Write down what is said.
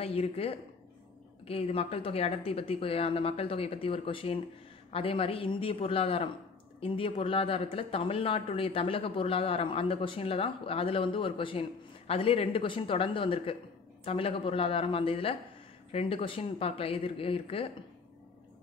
இருக்குது. ஓகே, இது மக்கள் தொகை அடர்த்தி பற்றி, அந்த மக்கள் தொகையை பற்றி ஒரு கொஷின். அதே மாதிரி இந்திய பொருளாதாரம், இந்திய பொருளாதாரத்தில் தமிழ்நாட்டுடைய தமிழக பொருளாதாரம் அந்த கொஷினில் தான் அதில் வந்து ஒரு கொஷின். அதுலேயே ரெண்டு கொஷின் தொடர்ந்து வந்திருக்கு. தமிழக பொருளாதாரம் அந்த இதில் ரெண்டு கொஷின் பார்க்கலாம் எது இருக்குது.